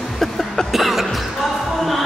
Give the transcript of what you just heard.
What's going on?